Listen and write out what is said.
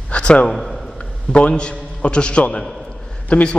Chcę, bądź oczyszczony. Tymi